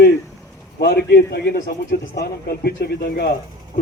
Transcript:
వారికి తగిన సముచిత స్థానం కల్పించే విధంగా.